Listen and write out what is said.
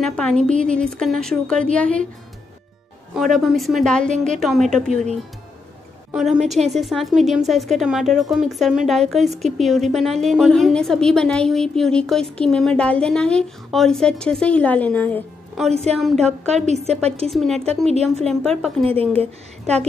पानी भी रिलीज़ करना शुरू कर दिया है। और अब हम इसमें डाल देंगे टोमेटो प्यूरी। और हमें 6 से 7 मीडियम साइज़ के टमाटरों को मिक्सर में डालकर इसकी प्यूरी बना लेनी है। और हमने सभी बनाई हुई प्यूरी को इस कीमे में डाल देना है और इसे अच्छे से हिला लेना है। और इसे हम ढककर 20 से 25 मिनट तक मीडियम फ्लेम पर पकने देंगे ताकि।